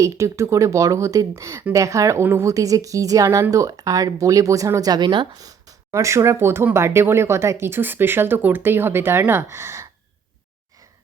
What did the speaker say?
একটু একটু করে বড় হতে দেখার অনুভূতি যে কী যে আনন্দ, আর বলে বোঝানো যাবে না। আমার সোনার প্রথম বার্থডে বলে কথা, কিছু স্পেশাল তো করতেই হবে, তাই না?